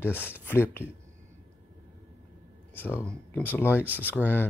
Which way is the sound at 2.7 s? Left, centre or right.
Centre.